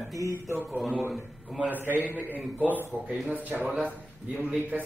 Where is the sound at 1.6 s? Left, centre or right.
Right.